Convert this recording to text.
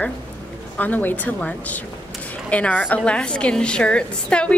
On the way to lunch in our Alaskan shirts that we